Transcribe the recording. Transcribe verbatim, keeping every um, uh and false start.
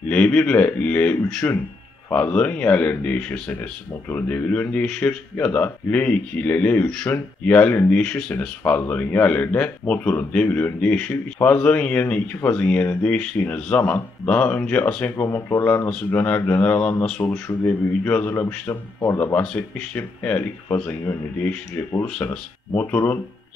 L bir ile L üçün fazların yerlerini değişirseniz motorun devir yönü değişir ya da L iki ile L üçün yerlerini değişirseniz fazların yerlerine motorun devir yönü değişir. Fazların yerini, iki fazın yerini değiştiğiniz zaman daha önce asenkron motorlar nasıl döner, döner alan nasıl oluşur diye bir video hazırlamıştım. Orada bahsetmiştim. Eğer iki fazın yönünü değiştirecek olursanız motorun